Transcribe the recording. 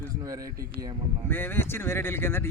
చూసిన వెరైటీకి ఏమన్నా? మేము ఇచ్చిన వెరైటీలకి ఏంటంటే.